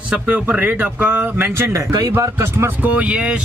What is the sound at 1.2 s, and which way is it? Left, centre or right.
Speech, right.